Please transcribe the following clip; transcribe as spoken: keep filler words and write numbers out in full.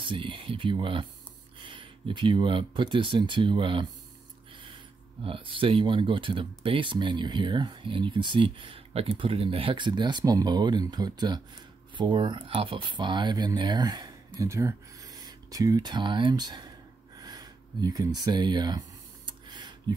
See if you uh, if you uh, put this into uh, uh, say you want to go to the base menu here, and you can see I can put it in the hexadecimal mode and put uh, four alpha five in there, enter two times. You can say uh, you